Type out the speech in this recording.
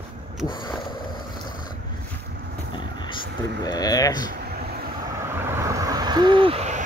Ekstrim guys.